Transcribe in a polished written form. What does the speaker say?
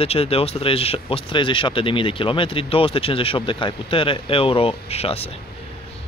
De 137.000 de kilometri, 258 de cai putere, Euro 6.